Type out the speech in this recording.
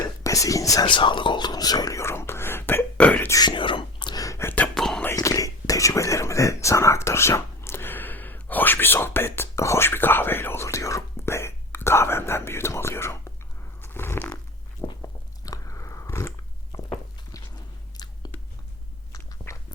Ve zihinsel sağlık olduğunu söylüyorum ve öyle düşünüyorum. Ve tabi bununla ilgili tecrübelerimi de sana aktaracağım. Hoş bir sohbet, hoş bir kahveyle olur diyorum ve kahvemden bir yudum alıyorum.